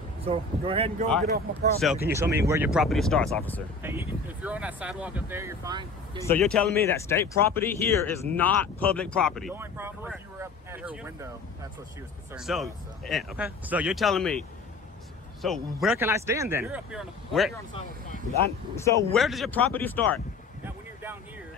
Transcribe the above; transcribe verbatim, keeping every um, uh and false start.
So go ahead and go and get off my property. So can you show me where your property starts, officer? Hey, you can, if you're on that sidewalk up there, you're fine. So you're telling me that state property here is not public property? The only problem was you were up at her window. That's what she was concerned So, about. So. Yeah, okay. So you're telling me, so where can I stand then? You're up here on the, Where- up here on the sidewalk, fine. I, so where does your property start? Now, when you're down here,